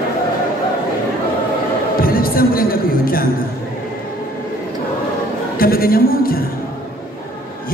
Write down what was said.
Phela swi sungule nga ku yo tlanga, kambe ka nyamuntlha.